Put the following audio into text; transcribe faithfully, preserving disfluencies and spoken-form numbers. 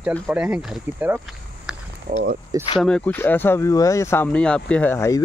चल पड़े हैं घर की तरफ। और इस समय कुछ ऐसा व्यू है, ये सामने ही आपके है हाईवे।